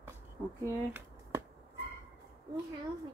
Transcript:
โอเค.